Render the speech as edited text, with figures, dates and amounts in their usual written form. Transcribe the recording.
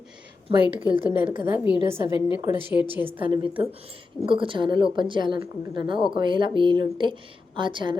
బయటకు వెళ్తున్నాను కదా, వీడియోస్ అవన్నీ కూడా షేర్ చేస్తాను మీతో. ఇంకొక ఛానల్ ఓపెన్ చేయాలనుకుంటున్నాను, ఒకవేళ వీలుంటే ఆ ఛానల్.